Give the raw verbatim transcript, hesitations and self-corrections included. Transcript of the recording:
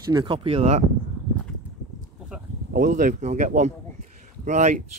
A copy of that. I will do, I'll get one. Right.